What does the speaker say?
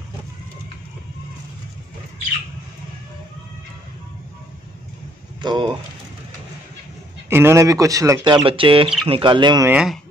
तो इन्होंने भी कुछ लगता है बच्चे निकाले हुए हैं।